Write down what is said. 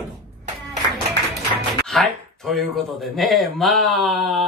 はい。ということでね、まあ。